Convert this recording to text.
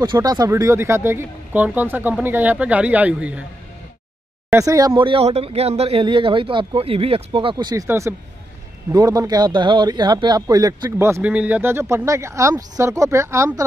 छोटा सा वीडियो दिखाते हैं कि कौन कौन सा कंपनी का यहाँ पे गाड़ी आई हुई है। ऐसे ही आप मौर्या होटल के अंदर एलिएगा भाई तो आपको ईवी एक्सपो का कुछ इस तरह से डोर बन के आता है और यहाँ पे आपको इलेक्ट्रिक बस भी मिल जाता है जो पटना के आम सड़कों पे आम तरह।